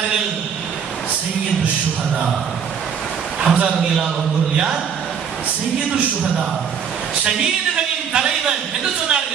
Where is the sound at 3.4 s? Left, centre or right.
Right.